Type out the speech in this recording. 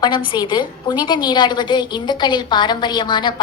தர்ப்பணம் செய்து புனித நீராடுவது இந்துக்களில் பாரம்பரியமான.